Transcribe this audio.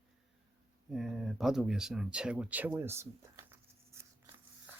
바둑에서는 최고였습니다.